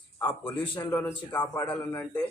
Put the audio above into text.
ఆ పొల్యూషన్లో నుంచి కాపాడాలని అంటే.